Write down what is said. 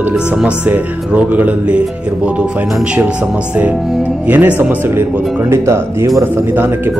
ಸಮಸ್ಯೆ, ರೋಗಗಳಲ್ಲಿ ಇರ್ಬೋದು, ಫೈನಾನ್ಷಿಯಲ್ ಸಮಸ್ಯೆ, ಏನೇ ಸಮಸ್ಯೆಗಳಿರ್ಬೋದು, ಖಂಡಿತ ದೇವರ ಸನ್ನಿಧಾನಕ್ಕೆ.